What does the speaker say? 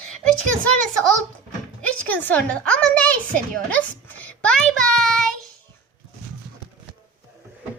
3 gün sonrası 3 gün sonra ama neyse diyoruz. Bye bye.